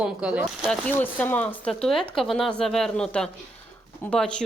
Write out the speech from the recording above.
Так, і ось сама статуетка, вона завернута, бачу.